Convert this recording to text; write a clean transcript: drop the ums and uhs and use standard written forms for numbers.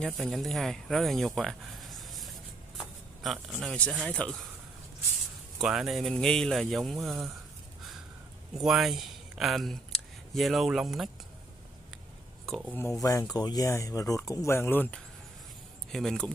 Nhất là nhánh thứ hai, rất là nhiều quả. Rồi, hôm nay mình sẽ hái thử. Quả này mình nghi là giống white yellow long neck, cổ màu vàng, cổ dài và ruột cũng vàng luôn. Thì mình cũng